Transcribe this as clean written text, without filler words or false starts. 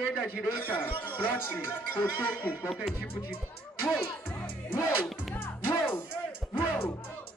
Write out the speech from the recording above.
Esquerda, direita, prótese, cotoco, qualquer tipo de. Uou, uou, uou, uou.